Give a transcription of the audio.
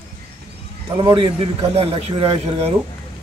Talamadugu MP Kalyan లక్ష్మీరాజేశ్వర్ గారు.